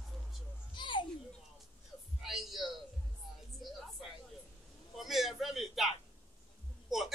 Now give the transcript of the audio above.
Fine girl. Fine girl. For me, yɛfrɛ me Tag. Oh.